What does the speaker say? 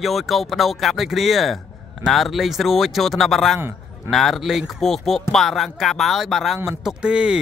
យកកោបដោកាប់ដូចគ្នាណារលេងស្រួចចូលថ្នាក់បារាំងណារលេងខ្ពស់ខ្ពស់បារាំងកាប់ហើយបារាំងមិនទុកទេ។